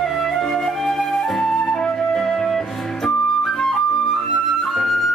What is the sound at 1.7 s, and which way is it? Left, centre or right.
Flute, left.